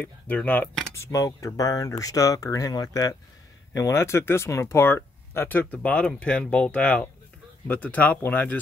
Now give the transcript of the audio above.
They're not smoked or burned or stuck or anything like that. And when I took this one apart, I took the bottom pin bolt out, but the top one I just